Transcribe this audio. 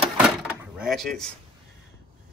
Ratchets.